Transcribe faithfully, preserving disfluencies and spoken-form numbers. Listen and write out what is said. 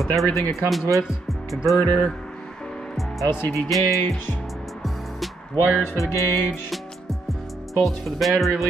With everything it comes with, converter, L C D gauge, wires for the gauge, bolts for the battery lead.